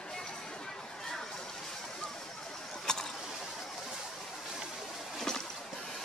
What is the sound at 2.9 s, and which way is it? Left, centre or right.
Vehicle, centre.